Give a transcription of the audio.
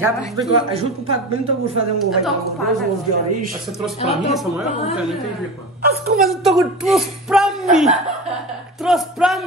Junto com o Padre Bento, eu vou fazer um ovo aí, um ovo de origem. Você trouxe pra mim, Samuel? Não entendi, pô. As conversas do Toguro trouxe pra mim. Trouxe pra